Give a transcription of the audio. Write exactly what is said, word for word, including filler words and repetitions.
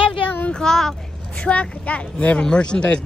Have their own car, truck that. And they have a merchandise.